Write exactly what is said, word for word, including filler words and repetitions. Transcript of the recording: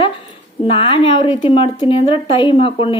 ನಾನು ಯಾವ ರೀತಿ ಮಾಡ್ತೀನಿ ಅಂದ್ರೆ ಟೈಮ್ ಹಾಕೊಂಡು.